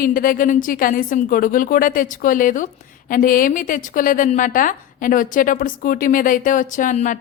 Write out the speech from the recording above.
ఇంటి దగ్గర నుంచి కనీసం గొడుగులు కూడా తెచ్చుకోలేదు అండ్ ఏమీ తెచ్చుకోలేదన్నమాట. అండ్ వచ్చేటప్పుడు స్కూటీ మీద అయితే వచ్చాం అనమాట.